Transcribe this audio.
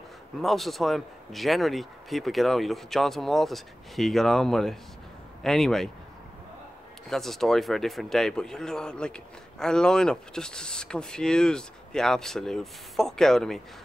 Most of the time, generally, people get on. You look at Jonathan Walters, he got on with it. Anyway, that's a story for a different day. But you look, like, our lineup just confused the absolute fuck out of me.